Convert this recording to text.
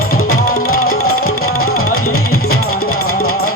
માલવનારી છાયા.